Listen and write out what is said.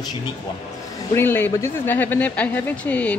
Unique one. Green Label. This is I haven't.